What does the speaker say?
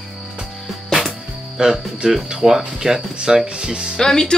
1, 2, 3, 4, 5, 6. Ouais, mytho.